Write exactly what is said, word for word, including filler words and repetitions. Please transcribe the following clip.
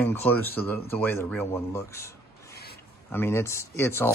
Close to the, the way the real one looks. I mean, it's, it's all.